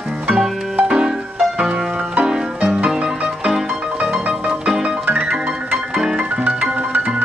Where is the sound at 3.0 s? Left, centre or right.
Centre.